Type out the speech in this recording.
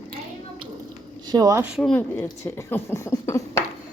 সে ওয়াশরুমে গিয়েছে।